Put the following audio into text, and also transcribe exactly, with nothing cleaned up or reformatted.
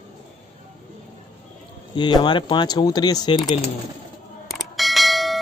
ये हमारे पांच कबूतर ये सेल के लिए हैं।